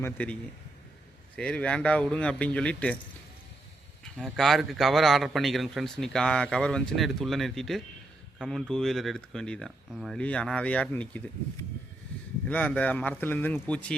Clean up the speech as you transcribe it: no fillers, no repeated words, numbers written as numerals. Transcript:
தெரியும். சரி வேண்டாம் விடுங்க அப்படின்னு சொல்லிட்டு காருக்கு கவர் ஆர்டர் பண்ணிக்கிறேங்க ஃப்ரெண்ட்ஸ். நீ கவர் வந்துச்சுன்னா எடுத்து உள்ளே நிறுத்திட்டு கம்மன் டூ வீலர் எடுத்துக்க வேண்டியதுதான். வெளியே அனாதையாட்டம் நிற்கிது. இல்லை அந்த மரத்துலேருந்துங்க பூச்சி.